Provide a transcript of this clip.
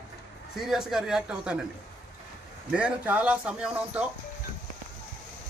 సీరియస్గా రియాక్ట్ అవుతానండి. నేను చాలా సంయమనంతో.